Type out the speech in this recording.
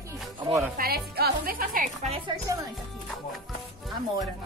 Amora. Parece, ó, vamos ver se tá certo. Parece hortelã isso aqui. Amora.